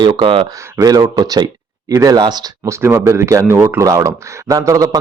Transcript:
1,000 ఓట్లు వచ్చాయి. ఇదే లాస్ట్ ముస్లిం అభ్యర్థికి అన్ని ఓట్లు రావడం. దాని తర్వాత